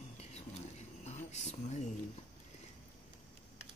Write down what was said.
This one is not smooth.